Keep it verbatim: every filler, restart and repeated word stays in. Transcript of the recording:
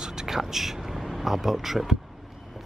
To catch our boat trip.